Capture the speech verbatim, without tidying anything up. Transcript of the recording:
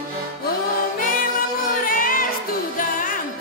O meu amor és tu, dá-me.